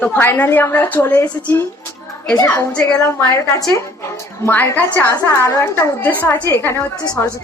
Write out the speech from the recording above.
তো ফাইনালি আমরা চলে এসেছি, এসে পৌঁছে গেলাম মায়ের কাছে। মায়ের কাছে আসার আরো একটা উদ্দেশ্য আছে, এখানে হচ্ছে সরস্বতী।